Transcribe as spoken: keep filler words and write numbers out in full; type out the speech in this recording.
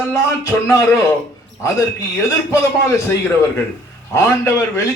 எல்லாம் சொன்னாரோ அதற்கு எதிர்ப்பதமாக செய்கிறவர்கள். ஆண்டவர் வெளி.